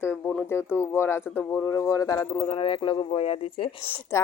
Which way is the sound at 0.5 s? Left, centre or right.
Left.